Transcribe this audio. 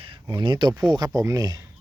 โอ้นี้ตัวผู้ครับผมนี่